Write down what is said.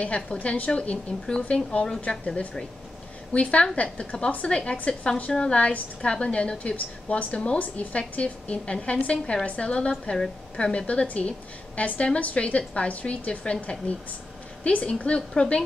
Have potential in improving oral drug delivery. We found that the carboxylic acid functionalized carbon nanotubes was the most effective in enhancing paracellular permeability, as demonstrated by three different techniques. These include probing